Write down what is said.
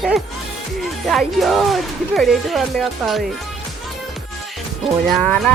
അയ്യോ, എനിക്ക് പേടിയായിട്ട് പാടില്ല കർത്താവേ. ഊഞ്ഞാല.